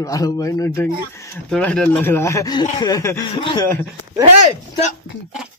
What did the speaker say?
भाई नौटंकी, थोड़ा डर लग रहा है।